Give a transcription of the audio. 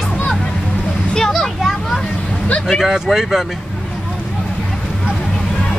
See how big that was? Hey guys, wave at me.